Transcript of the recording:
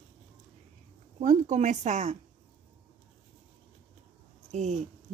Quando começar